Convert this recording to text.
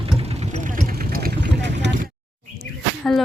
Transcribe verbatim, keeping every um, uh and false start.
Hello.